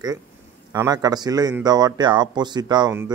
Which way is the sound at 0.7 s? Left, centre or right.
Centre.